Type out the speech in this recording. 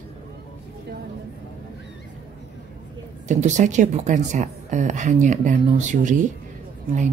Tentu saja bukan hanya Danau Zurich, melainkan